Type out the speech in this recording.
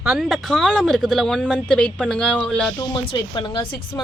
அந்த காலம் இருக்குதுல்ல, 1 மந்த் வெயிட் பண்ணுங்கள், இல்லை 2 மந்த்ஸ் வெயிட் பண்ணுங்கள், 6.